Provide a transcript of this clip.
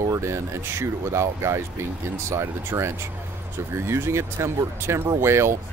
Lower it in and shoot it without guys being inside of the trench. So if you're using a Timberwhale,